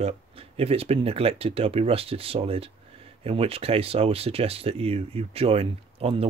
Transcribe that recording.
But if it's been neglected, they'll be rusted solid, in which case I would suggest that you join on the